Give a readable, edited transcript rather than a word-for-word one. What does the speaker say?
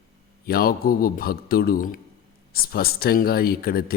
యాకోబు భక్తుడు స్పష్టంగా ఇక్కడ.